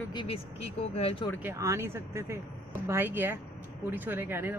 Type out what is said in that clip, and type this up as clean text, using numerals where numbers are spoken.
क्योंकि विस्की को घर छोड़ के आ नहीं सकते थे। भाई गया पूड़ी छोले कहने।